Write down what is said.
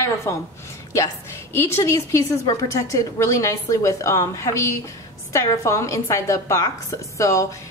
Styrofoam. Yes, each of these pieces were protected really nicely with heavy styrofoam inside the box, so